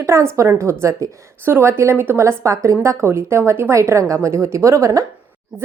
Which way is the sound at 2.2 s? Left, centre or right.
Right.